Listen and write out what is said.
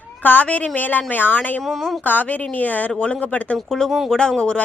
காவேரி மேலாண்மை ஆணையமும் காவேரி நீர் ஒழுங்குபடுத்தும் குழுவும் கூட அவங்க.